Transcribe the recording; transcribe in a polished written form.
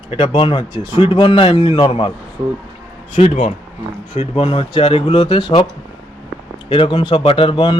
এটা বন হচ্ছে সুইট বন না এমনি নর্মাল? সুইট বন। সুইট বন হচ্ছে। আর এগুলোতে সব এরকম সব বাটার বন।